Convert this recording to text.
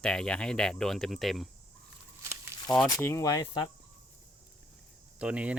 แต่อย่าให้แดดโดนเต็มๆ พอทิ้งไว้สัก ตัวนี้